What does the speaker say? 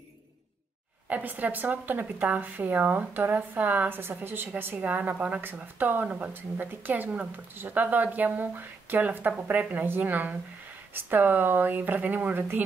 Επιστρέψαμε από τον επιτάφιο. Τώρα θα σας αφήσω σιγά σιγά να πάω να ξεβαφτώ, να βάλω τις ενυδατικές μου, να βουρτσίσω τα δόντια μου και όλα αυτά που πρέπει να γίνουν στο η βραδινή μου ρουτίνα.